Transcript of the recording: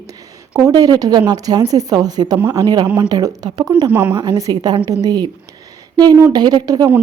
కో డైరెక్టర్గా నాకు ఛాన్స్ ఇస్తావా సీతమ్మ అని రమ్మంటాడు. తప్పకుండా మామ అని సీత అంటుంది. నేను డైరెక్టర్గా.